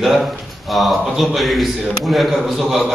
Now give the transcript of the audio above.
Да? А потом появились более высокого.